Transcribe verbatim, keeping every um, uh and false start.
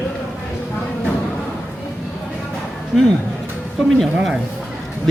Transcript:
อืม ก็ไม่เหนียวเท่าไหร่